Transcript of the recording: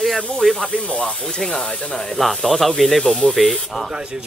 你係 movie 拍邊部啊？好清啊，真係。嗱，左手邊呢部 movie。介紹。